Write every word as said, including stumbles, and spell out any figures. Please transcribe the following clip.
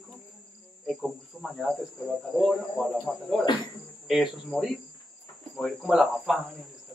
Eh, con gusto mañana te espero a tal hora o hablamos a tal hora. Eso es morir. Morir como a las afanes, al estar.